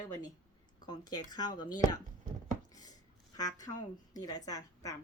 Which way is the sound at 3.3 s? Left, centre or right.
Centre.